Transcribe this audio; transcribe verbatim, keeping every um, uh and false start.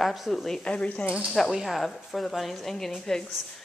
Absolutely everything that we have for the bunnies and guinea pigs.